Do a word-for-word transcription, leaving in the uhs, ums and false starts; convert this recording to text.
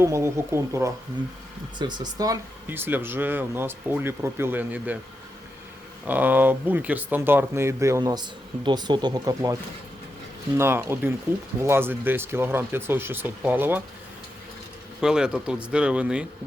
До малого контура це все сталь, після вже у нас поліпропілен йде. А, Бункер стандартний йде у нас до сотого котла на один куб, влазить десь кілограм п'ятсот-шістсот палива. Пелета тут з деревини.